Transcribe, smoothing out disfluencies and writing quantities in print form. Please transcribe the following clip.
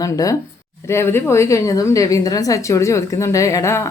രേവതി പോയി കഴിഞ്ഞതും രവീന്ദ്രൻ സച്ചിയോട് ചോദിക്കുന്നുണ്ട്, എടാ